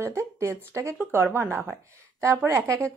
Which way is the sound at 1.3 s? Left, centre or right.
Right.